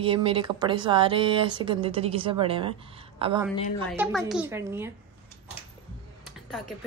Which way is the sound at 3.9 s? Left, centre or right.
Centre.